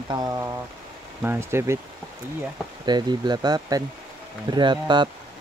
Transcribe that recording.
Mas David. Iya. Ready berapa pen? Berapa?